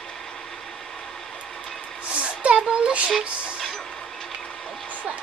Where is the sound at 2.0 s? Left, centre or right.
Right.